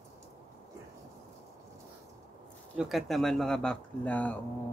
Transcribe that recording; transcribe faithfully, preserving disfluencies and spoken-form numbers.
Look at naman mga bakla. Oh.